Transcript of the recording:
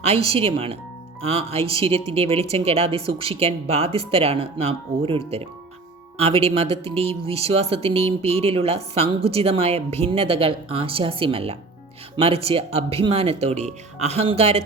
ഐശ്വര്യമാണ്. ആ ഐശ്വര്യത്തിന്റെ വെളിച്ചം കെടാതെ സൂക്ഷിക്കാൻ ബാധ്യസ്ഥരാണ് നാം ഓരോരുത്തരും. അവിടെ മതത്തിന്റെയും വിശ്വാസത്തിന്റെയും പേരിലുള്ള സങ്കുചിതമായ ഭിന്നതകൾ ആശാസ്യമല്ല. മറിച്ച് അഭിമാനത്തോടെ അഹങ്കാര.